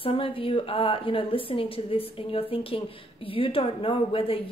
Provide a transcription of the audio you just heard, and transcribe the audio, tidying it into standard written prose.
Some of you are, listening to this and you're thinking you don't know whether